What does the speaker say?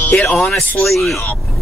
It honestly,